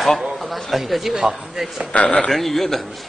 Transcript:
好，好吧，有机会咱们再请。那给人约的。